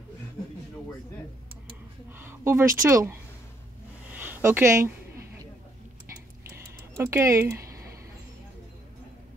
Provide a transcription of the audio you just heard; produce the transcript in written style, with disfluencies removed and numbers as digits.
Well, verse 2. Okay. Okay.